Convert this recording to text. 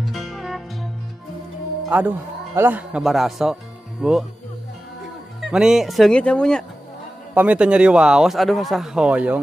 Aduh, alah ngabaraso, Bu. Mani seungit nya, Bu, nya. Pami teu nyeri waos, aduh asa hoyong.